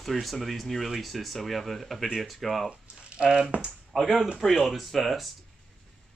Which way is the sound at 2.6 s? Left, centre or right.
Right.